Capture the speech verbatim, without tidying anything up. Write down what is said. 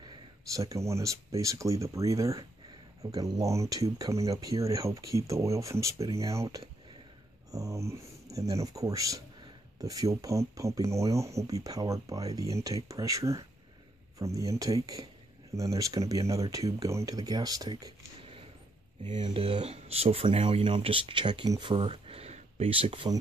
Second one is basically the breather. I've got a long tube coming up here to help keep the oil from spitting out. Um, and then of course the fuel pump pumping oil will be powered by the intake pressure from the intake. And then there's gonna be another tube going to the gas tank. And, uh, so for now, you know, I'm just checking for basic functions.